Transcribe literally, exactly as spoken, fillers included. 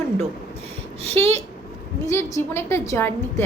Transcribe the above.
সে নিজের জীবনে একটা জার্নিতে।